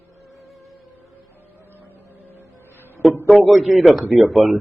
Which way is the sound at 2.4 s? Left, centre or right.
Left.